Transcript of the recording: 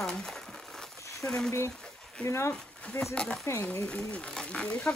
Shouldn't be, you know, this is the thing. You have